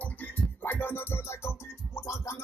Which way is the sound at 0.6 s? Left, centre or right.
Left.